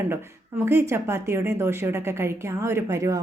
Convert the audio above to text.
കണ്ടോ, നമുക്ക് ചപ്പാത്തിയുടെയും ദോശയുടെ ഒക്കെ കഴിക്കാം ആ ഒരു പരുവം.